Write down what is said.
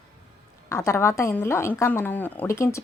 ఆ తర్వాత ఇందులో ఇంకా మనం ఉడికించి